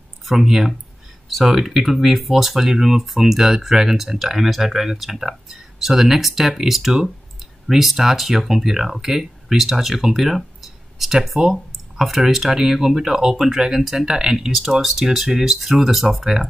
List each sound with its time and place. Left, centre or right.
0.2 s speech: centre